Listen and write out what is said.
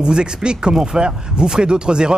Vous explique comment faire, vous ferez d'autres erreurs.